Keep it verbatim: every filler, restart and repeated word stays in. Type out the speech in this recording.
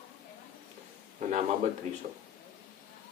અને આમાં બત્રીસો.